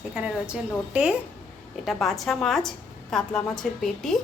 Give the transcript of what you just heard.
এখানে রয়েছে লোটে, এটা বাছা মাছ, কাতলা মাছের পেটি।